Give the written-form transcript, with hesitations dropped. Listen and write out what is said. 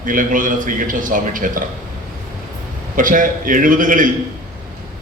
നീലംകുളങ്ങര ശ്രീകൃഷ്ണസ്വാമി ക്ഷേത്രം. പക്ഷേ 70കളിൽ